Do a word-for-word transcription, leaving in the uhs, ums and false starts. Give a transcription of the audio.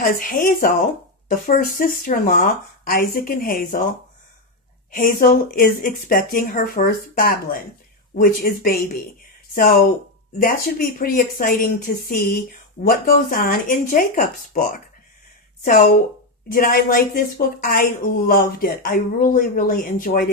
Because Hazel, the first sister-in-law, Isaac and Hazel, Hazel is expecting her first Bablin, which is baby. So that should be pretty exciting to see what goes on in Jacob's book. So did I like this book? I loved it. I really, really enjoyed it.